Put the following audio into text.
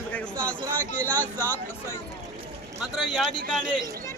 साजरा केला जात असायचा. मात्र या ठिकाणी.